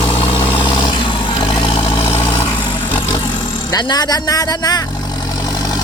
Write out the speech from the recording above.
ด้านหน้าด้านหน้าด้านหน้า